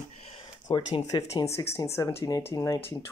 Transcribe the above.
14, 15, 16, 17, 18, 19,